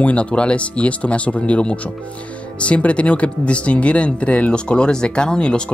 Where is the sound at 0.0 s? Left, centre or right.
Left.